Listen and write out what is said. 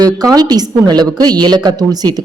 1/4 teaspoon அளவுக்கு ஏலக்காய் தூள் சேர்த்து.